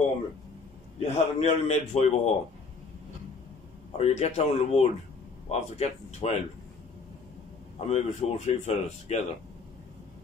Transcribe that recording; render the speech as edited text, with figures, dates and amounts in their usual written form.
Home, you have it nearly made before you go home. Or you get down the wood after getting 12, and maybe two or three fellas together.